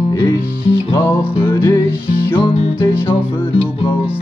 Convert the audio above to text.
Ich brauche dich und ich hoffe, du brauchst.